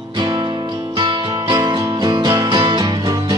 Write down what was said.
(no speech)